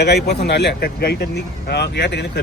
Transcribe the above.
गाई पसंत आल्या त्या गाई त्यांनी या ठिकाणी.